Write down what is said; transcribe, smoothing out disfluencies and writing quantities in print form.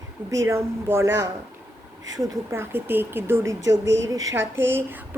বিড়ম্বনা। শুধু প্রাকৃতিক দুর্যোগের সাথে।